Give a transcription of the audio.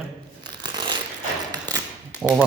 Ola.